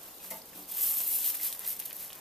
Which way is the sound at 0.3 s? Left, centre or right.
Centre.